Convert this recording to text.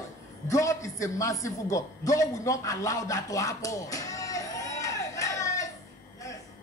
God is a merciful God. God will not allow that to happen.